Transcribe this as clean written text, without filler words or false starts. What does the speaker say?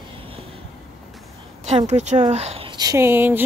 Temperature change.